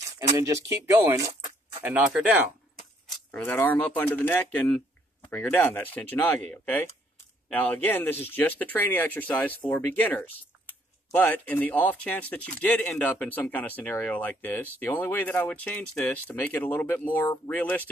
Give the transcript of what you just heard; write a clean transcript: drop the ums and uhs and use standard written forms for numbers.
and then just keep going and knock her down. Throw that arm up under the neck and bring her down. That's Tenchinage, okay? Now, again, this is just the training exercise for beginners. But in the off chance that you did end up in some kind of scenario like this, the only way that I would change this to make it a little bit more realistic